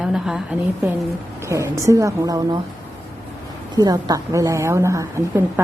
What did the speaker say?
นะคะ อันนี้เป็นแขนเสื้อของเราเนาะ ที่เราตัดไว้แล้วนะคะ อันนี้เป็น